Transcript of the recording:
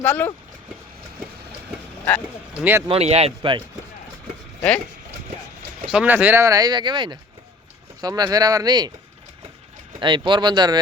બાલુ નેત મણી યાદ ભાઈ. હે, સોમનાથ વેરાવળ આવ્યા કહેવાય ને? સોમનાથ વેરાવળ નહીં, અહીં પોરબંદર.